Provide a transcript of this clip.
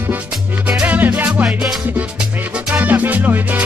Si quieres beber agua y leche, ve y búscate a Milo y.